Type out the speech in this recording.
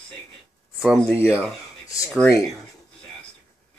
from the screen.